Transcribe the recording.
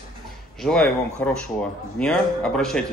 Желаю вам хорошего дня. Обращайтесь.